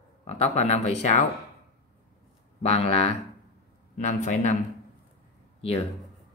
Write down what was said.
Vận tốc là 5,6 bằng là 5,5 giờ.